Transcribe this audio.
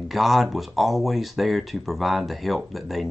God was always there to provide the help that they